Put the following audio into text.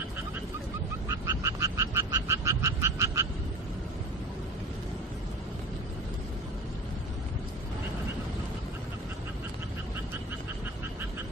(no speech)